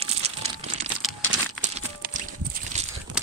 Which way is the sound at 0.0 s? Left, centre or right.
Centre.